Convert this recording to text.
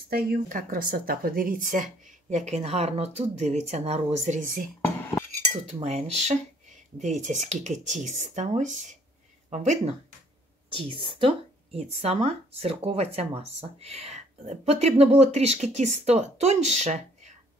Стаю. Яка красота, подивіться, як він гарно тут дивиться на розрізі. Тут менше. Дивіться, скільки тіста ось. Вам видно? Тісто і сама сиркова ця маса. Потрібно було трішки тісто тоньше.